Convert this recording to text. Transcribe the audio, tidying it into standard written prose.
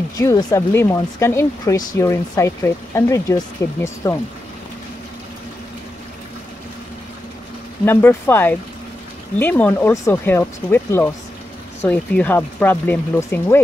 Juice of lemons can increase urine citrate and reduce kidney stone. Number 5, lemon also helps weight loss. So if you have problem losing weight,